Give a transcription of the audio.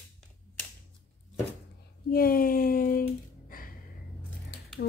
Yay!